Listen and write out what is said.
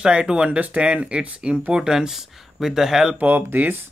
Try to understand its importance with the help of this.